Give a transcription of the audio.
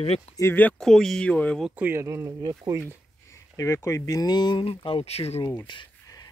Iviekoyi or Evokoyi, I don't know. Iviekoyi, Benin Auchi Road.